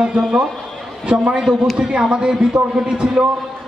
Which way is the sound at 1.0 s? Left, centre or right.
Right.